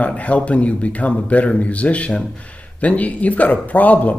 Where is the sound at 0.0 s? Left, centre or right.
Left.